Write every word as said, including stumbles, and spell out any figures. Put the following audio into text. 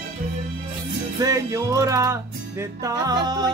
Señora de